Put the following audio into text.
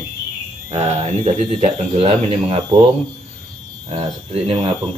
Nah, ini tadi tidak tenggelam, ini mengapung. Nah, seperti ini mengapung.